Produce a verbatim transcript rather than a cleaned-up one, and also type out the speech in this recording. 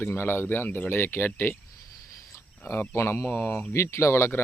மேலே ஆகுது அந்த விலையை கேட்டு. அப்போ நம்ம வீட்டில் வளர்க்குற.